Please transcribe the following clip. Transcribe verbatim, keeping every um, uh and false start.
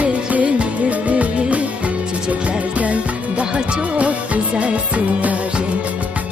Çiçeklerden daha çok güzelsin yarim.